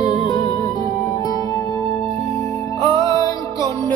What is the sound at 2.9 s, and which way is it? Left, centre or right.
Music, left.